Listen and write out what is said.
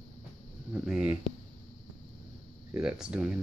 Let me see, that's doing.